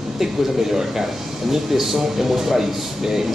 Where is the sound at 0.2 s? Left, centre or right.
Centre.